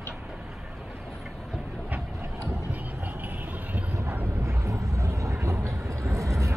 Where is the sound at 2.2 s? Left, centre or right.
Right.